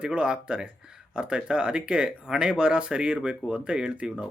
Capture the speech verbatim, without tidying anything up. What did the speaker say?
ಆಗ್ತಾರೆ. ಅರ್ಥ ಆಯ್ತಾ? ಅದಕ್ಕೆ ಹಣೆ ಬರ ಸರಿ ಇರಬೇಕು ಅಂತ ಹೇಳ್ತೀವಿ ನಾವು.